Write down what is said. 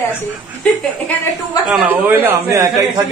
আছে এখানে। না না, ওই না, আমি একাই থাকি।